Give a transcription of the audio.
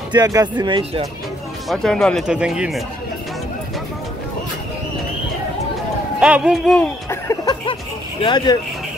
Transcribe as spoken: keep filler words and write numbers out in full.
Tear gas zimeisha. Wacha ndo alete zingine. Ah, boom boom. Yaje.